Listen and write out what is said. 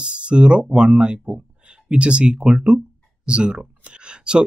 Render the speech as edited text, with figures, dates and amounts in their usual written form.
0 1 ആയി പോകും, which is equal to 0. So.